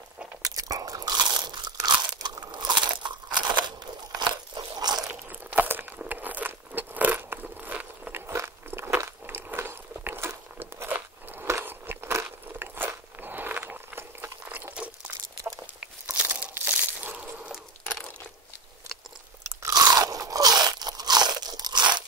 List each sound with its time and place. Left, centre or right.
0.4 s crunch: right
5.5 s a sound: right
8.3 s biting: right
15.8 s crunch: right
19.7 s crunch: right